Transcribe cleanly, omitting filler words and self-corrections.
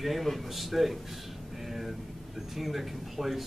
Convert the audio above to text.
Game of mistakes, and the team that can play.